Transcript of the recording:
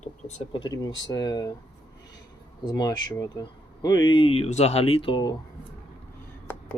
Тобто це потрібно все змащувати. Ну і взагалі-то.